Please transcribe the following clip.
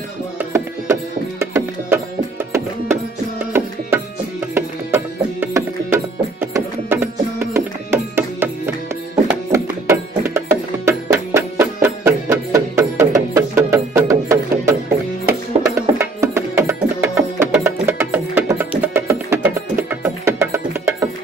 (no speech)